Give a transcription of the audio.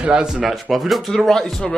Kolasinac, but if you look to the right, you saw